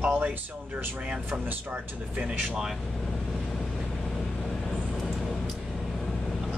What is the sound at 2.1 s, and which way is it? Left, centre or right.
Speech, right.